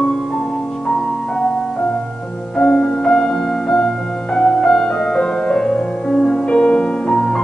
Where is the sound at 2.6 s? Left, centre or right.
Centre.